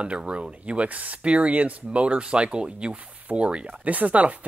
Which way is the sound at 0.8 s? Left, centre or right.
Right.